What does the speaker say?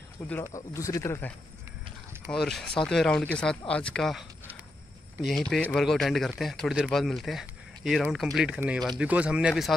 उधर दूसरी तरफ है। और सातवें राउंड के साथ आज का यहीं पे वर्कआउट एंड करते हैं, थोड़ी देर बाद मिलते हैं ये राउंड कंप्लीट करने के बाद, because हमने अभी 7।